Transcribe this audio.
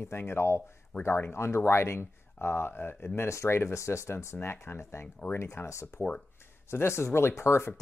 Anything at all regarding underwriting, administrative assistance, and that kind of thing, or any kind of support. So this is really perfect.